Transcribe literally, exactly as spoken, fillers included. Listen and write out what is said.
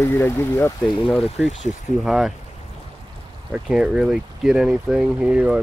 Figured I'd give you an update. You know, the creek's just too high. I can't really get anything here.